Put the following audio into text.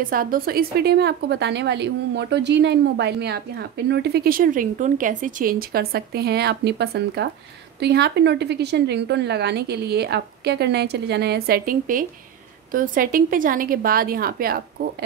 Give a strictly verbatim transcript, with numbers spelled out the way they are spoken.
के साथ। दोस्तों इस वीडियो में आपको बताने वाली हूँ मोटो जी नाइन मोबाइल में आप यहाँ पे नोटिफिकेशन रिंगटोन कैसे चेंज कर सकते हैं अपनी पसंद का। तो यहाँ पे नोटिफिकेशन रिंगटोन लगाने के लिए आपको क्या करना है, चले जाना है सेटिंग पे। तो सेटिंग पे जाने के बाद यहाँ पे आपको।